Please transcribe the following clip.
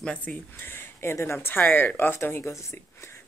Messy. And then I'm tired often when he goes to sleep.